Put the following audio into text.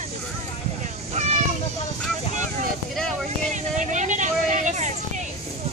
Check it out, we're here in the rainforest.